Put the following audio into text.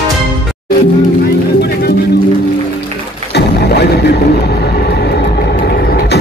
By the people.